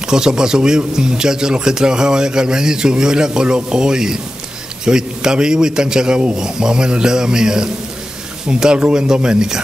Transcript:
Cosa para subir, un muchacho de los que trabajaba de Calvení subió y la colocó y que hoy está vivo y está en Chacabuco, más o menos la edad mía. Un tal Rubén Doménica.